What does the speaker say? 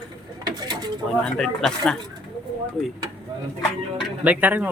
100 plus na. Uy. Balik rin mo.